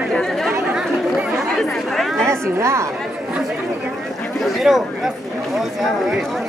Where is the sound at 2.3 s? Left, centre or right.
Right.